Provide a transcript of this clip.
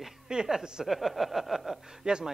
Yes. Yes, my.